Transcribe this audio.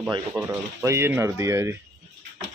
भाई को पकड़ा दो भाई, ये नर दिया है जी।